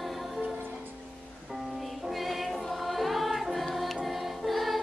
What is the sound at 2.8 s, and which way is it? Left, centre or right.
Music, centre.